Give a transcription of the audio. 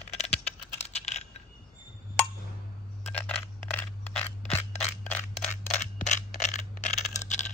(no speech)